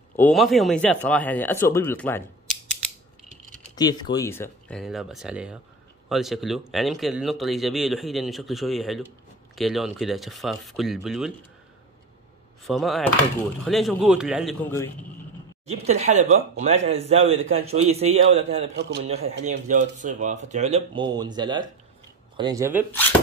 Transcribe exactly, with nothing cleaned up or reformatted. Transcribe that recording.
وما فيها مميزات صراحة، يعني أسوأ بلبل طلع لي. teeth كويسة يعني لا بأس عليها. هذا شكله، يعني يمكن النقطة الإيجابية الوحيدة إنه شكله شوية حلو كذا، لونه كذا شفاف كل البلبل. فما أعرف كيف قوته، خلينا نشوف قوته لعل يكون قوي. جبت الحلبة ومعلش على الزاوية إذا كانت شوية سيئة، ولكن هذا بحكم إنه إحنا حاليا في جولة تصوير فتح علب مو نزالات. خلينا نجرب.